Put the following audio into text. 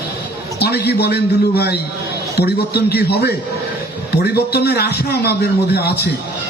অনেকেই বলেন দুলু ভাই পরিবর্তন কি হবে? পরিবর্তনের আশা আমাদের মধ্যে আছে।